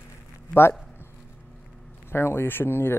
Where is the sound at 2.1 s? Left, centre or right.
Left.